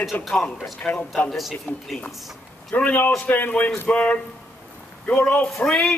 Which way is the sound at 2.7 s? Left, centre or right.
Centre.